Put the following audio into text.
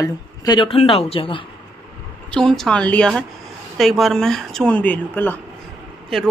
लूँ, फिर यो ठंडा हो जाएगा। चून छान लिया है, तो एक बार मैं चून बे लूँ पहला। फिर।